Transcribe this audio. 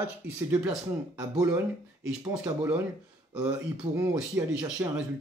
Ils se déplaceront à Bologne et je pense qu'à Bologne, ils pourront aussi aller chercher un résultat.